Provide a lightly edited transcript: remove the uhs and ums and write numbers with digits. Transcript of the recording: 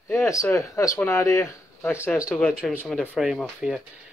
Yeah, so that's one idea. Like I said, I've still got to trim some of the frame off here.